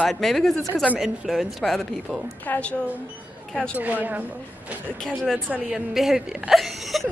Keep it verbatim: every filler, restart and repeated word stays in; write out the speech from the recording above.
Maybe because it's because I'm influenced by other people. Casual, casual one. Casual Italian behavior.